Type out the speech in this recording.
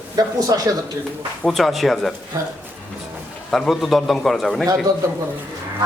এটা 85,000 টাকা দেবো। 85,000। হ্যাঁ। তারপর তো দরদাম করা যাবে নাকি? হ্যাঁ, দরদাম করা যাবে।